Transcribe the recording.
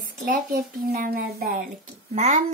W sklepie Pina Mebelki. Mamy.